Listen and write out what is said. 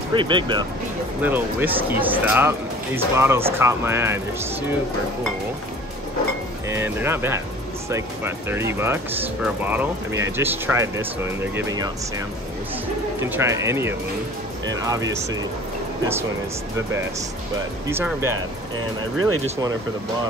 It's pretty big though. Little whiskey stop. These bottles caught my eye. They're super cool. And they're not bad. It's like, what, 30 bucks for a bottle? I mean, I just tried this one. They're giving out samples. You can try any of them. And obviously, this one is the best, but these aren't bad. And I really just want it for the bottle.